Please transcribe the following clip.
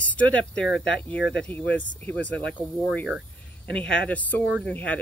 Stood up there that year that he was like a warrior, and he had a sword and he had